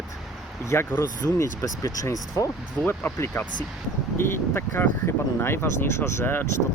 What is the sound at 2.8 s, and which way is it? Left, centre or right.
Speech, left.